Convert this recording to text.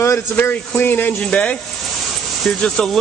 It's a very clean engine bay. Here's just a